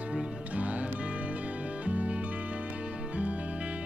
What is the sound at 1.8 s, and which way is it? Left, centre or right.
Music, right.